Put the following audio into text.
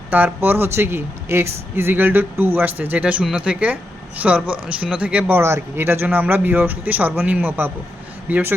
তারপর হচ্ছে কি x is equal to 2 আসছে, যেটা শূন্য থেকে বড় আর কি। এটার জন্য আমরা বিভব শক্তি সর্বনিম্ন পাবো। বিভব।